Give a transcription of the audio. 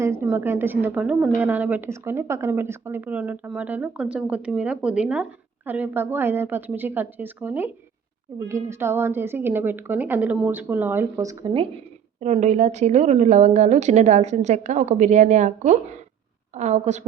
Size నిమ్మకాయ అంత చింతపండు ముందుగా నానబెట్టేసుకొని పక్కన పెట్టేసుకోవాలి. ఇప్పుడు 2 టమాటాలు, కొంచెం కొత్తిమీర, పుదీనా, కరివేపాకు, 5-6 పచ్చిమిర్చి కట్ చేసుకొని ఇప్పుడు గిన్నె స్టవ్ ఆన్ చేసి గిన్నె పెట్టుకొని అందులో 3 స్పూన్ల ఆయిల్ పోసుకొని 2 ఇలాచీలు, 2 లవంగాలు, చిన్న దాల్చిన చెక్క, ఒక బిర్యానీ ఆకు, ఒక స్పూన్.